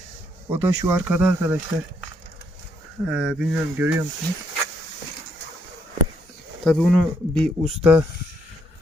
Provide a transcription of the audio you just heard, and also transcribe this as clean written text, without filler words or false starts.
O da şu arkada arkadaşlar. Bilmiyorum görüyor musunuz? Tabii bunu bir usta.